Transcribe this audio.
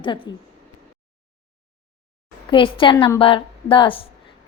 પદ્ધતિ. Question number 10.